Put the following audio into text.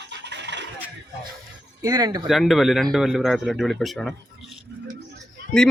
ഇത് രണ്ട് പല്ല്. രണ്ട് പല്ല്, രണ്ട് പല്ല് പ്രായത്തിൽ അടിപൊളി പശുവാണ്. ഈ.